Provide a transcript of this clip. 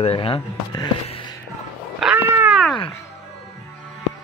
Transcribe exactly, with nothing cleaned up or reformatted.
There, huh? Ah!